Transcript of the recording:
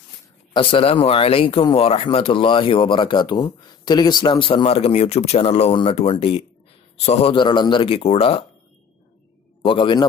అస్సలాము అలైకుం వరహ్మతుల్లాహి వబర్కాతుహు. తెలుగు ఇస్లాం సన్మార్గం యూట్యూబ్ ఛానల్లో ఉన్నటువంటి సహోదరులందరికీ కూడా ఒక విన్న.